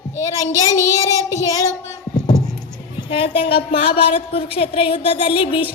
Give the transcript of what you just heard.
ಏ ರಂಗ್ಯಾ, ನೀ ಹೇಳಪ್ಪ. ಹೇಳ್ತಂಗಪ್ಪ. ಮಹಾಭಾರತ ಕುರುಕ್ಷೇತ್ರ ಯುದ್ಧದಲ್ಲಿ ಭೀಷ್ಮ.